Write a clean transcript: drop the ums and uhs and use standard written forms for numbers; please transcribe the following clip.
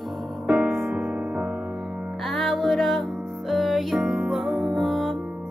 I would offer you a warm